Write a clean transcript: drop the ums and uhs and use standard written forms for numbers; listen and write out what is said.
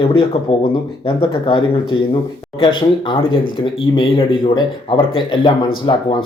എവിടെയൊക്കെ പോകുന്നു, എന്തൊക്കെ കാര്യങ്ങൾ ചെയ്യുന്നു, ലൊക്കേഷനിൽ ആഡ് ചെയ്തിരിക്കുന്ന ഈ മെയിൽ ഐഡിയിലൂടെ അവർക്ക് എല്ലാം മനസ്സിലാക്കുവാൻ.